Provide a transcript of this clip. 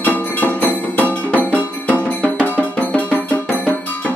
(no speech)